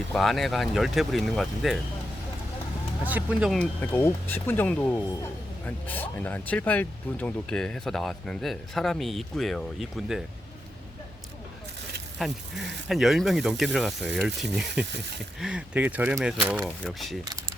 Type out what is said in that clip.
있고 안에가 한 10테이블이 있는 것 같은데 한 10분 정도, 그러니까 5, 10분 정도, 한, 아니다, 한 7, 8분 정도 이렇게 해서 나왔는데 사람이 입구예요. 입구인데 한 10명이 넘게 들어갔어요. 10팀이. 되게 저렴해서 역시.